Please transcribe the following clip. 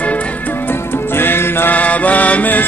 ကျင်နာပါမဲ့။